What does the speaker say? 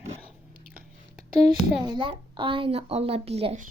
Bütün şeyler aynı olabilir.